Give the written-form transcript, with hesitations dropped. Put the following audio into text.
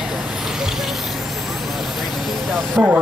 4.